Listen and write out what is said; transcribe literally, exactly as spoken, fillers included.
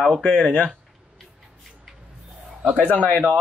Ok này nhá. Ở cái răng này nó.